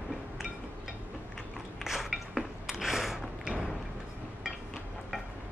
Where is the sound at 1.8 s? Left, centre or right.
Centre.